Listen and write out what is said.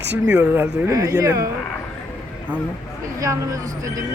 Eksilmiyor herhalde, öyle mi gelen? Yok. Ama Biz canımız istedi.